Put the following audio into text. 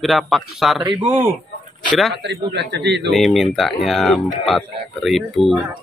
Pira Paksar? 4.000. Pira? 4.000 udah jadi itu. Ini mintanya 4.000.